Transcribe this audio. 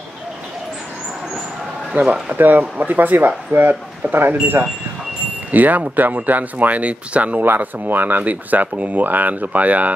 Nah Pak, ada motivasi Pak buat peternak Indonesia? Ya, mudah-mudahan semua ini bisa nular semua, nanti bisa pengemukan supaya.